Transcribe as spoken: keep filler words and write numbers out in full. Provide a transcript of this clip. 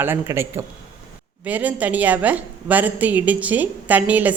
பலன் கிடைக்கும். வெறும் தனியாவை வறுத்து இடித்து தண்ணியில்.